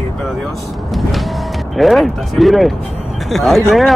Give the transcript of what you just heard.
Pero Dios. ¿Eh? Mire. Ay, vea.